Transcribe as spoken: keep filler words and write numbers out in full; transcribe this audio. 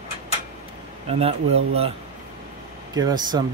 And that will uh, give us some